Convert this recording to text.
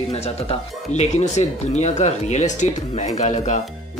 खरीदना चाहता था, लेकिन उसे दुनिया का रियल एस्टेट महंगा लगा।